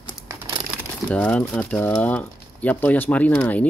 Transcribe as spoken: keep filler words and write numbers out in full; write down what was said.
Dan ada Yapto Yasmarina. Ini.